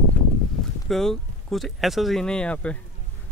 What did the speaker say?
तो कुछ ऐसा सीन है यहाँ पे।